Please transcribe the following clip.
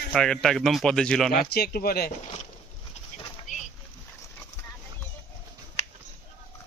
আগেরটা একদম পদে ছিল না। যাচ্ছি একটু পরে।